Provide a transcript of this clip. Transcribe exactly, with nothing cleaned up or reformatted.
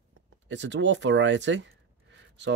It's a dwarf variety, so